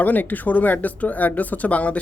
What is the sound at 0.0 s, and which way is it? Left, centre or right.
Speech, left.